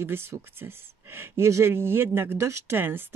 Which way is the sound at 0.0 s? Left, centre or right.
Right.